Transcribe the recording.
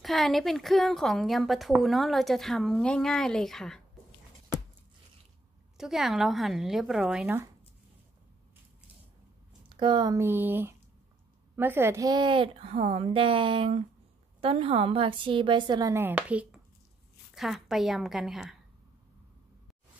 ค่ะนี่เป็นเครื่องของยำปลาทูเนาะเราจะทำง่ายๆเลยค่ะ ทุกอย่างเราหั่นเรียบร้อยเนาะ ก็มี มะเขือเทศหอมแดง ต้นหอมผักชีใบสะระแหน่พริก ค่ะไปยำกันค่ะ